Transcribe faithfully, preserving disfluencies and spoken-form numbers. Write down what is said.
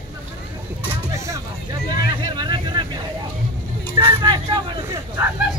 Ya suena la germa, rápido, rápido. ¡Salva escama, ¿no es cierto?